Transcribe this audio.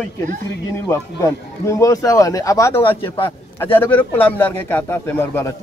Kede isirigin lu apugan lu imbo sawa ne, aba do acepa, aja do bere preliminary ŋe kata atemar bala.